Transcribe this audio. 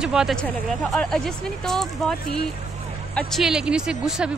मुझे बहुत अच्छा लग रहा था। और ओजस्विनी तो बहुत ही अच्छी है, लेकिन इसे गुस्सा भी।